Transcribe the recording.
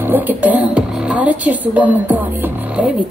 Look at them. 알아챌 수 없는 거리. Baby.